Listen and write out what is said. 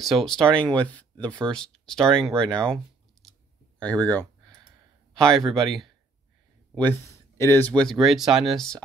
So starting right now. All right, here we go. Hi everybody. It is with great sadness.